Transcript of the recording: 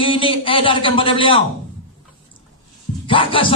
Ini edarkan pada beliau. Kakak.